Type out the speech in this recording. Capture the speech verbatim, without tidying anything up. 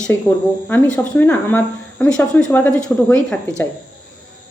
করব। আমি সবসময় না আমার আমি সবসময় সবার কাছে ছোটো হয়েই থাকতে চাই।